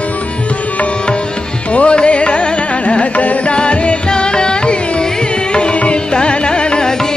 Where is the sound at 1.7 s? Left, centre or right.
Left.